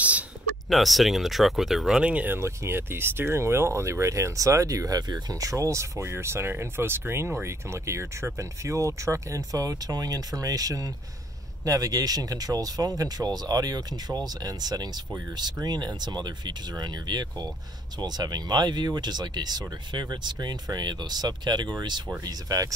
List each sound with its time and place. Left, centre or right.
0.7 s speech: centre
2.2 s speech: right
15.3 s speech: right
18.0 s speech: right
22.2 s speech: right